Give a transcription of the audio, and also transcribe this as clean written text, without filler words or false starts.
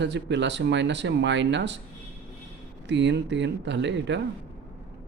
আছে, প্লাসে মাইনাসে মাইনাস 3 3, তাহলে এটা।